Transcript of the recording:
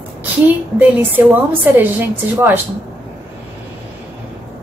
Que delícia, eu amo cereja, gente, vocês gostam?